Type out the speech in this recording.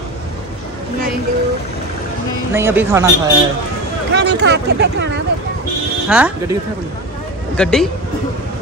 नहीं, अभी खाना खाया है। खाना खा के खाना बेटा। हाँ? गड्डी?